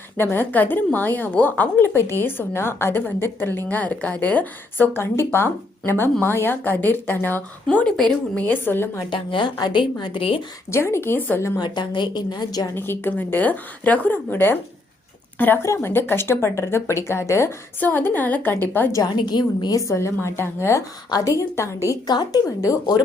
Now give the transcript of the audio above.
நம்ம கதிர் மாயாவோ அவங்கள பற்றியே சொன்னால் அது வந்து த்ரில்லிங்காக இருக்காது. ஸோ கண்டிப்பாக நம்ம மாயா, கதிர், தனா 3 பேரும் உண்மையே சொல்ல மாட்டாங்க. அதே மாதிரி ஜானகியும் சொல்ல மாட்டாங்க. ஏன்னா ஜானகிக்கு வந்து ரகுராம் வந்து கஷ்டப்படுறது பிடிக்காது. ஸோ அதனால கண்டிப்பாக ஜானகியும் உண்மையே சொல்ல மாட்டாங்க. அதையும் தாண்டி கார்த்தி வந்து ஒரு